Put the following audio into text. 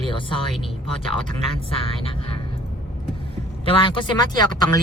ลี้ยวซอยนี้ พอจะออกทางด้านซ้ายนะคะ แต่ว่าก็สิมาเที่ยวก็ต้อง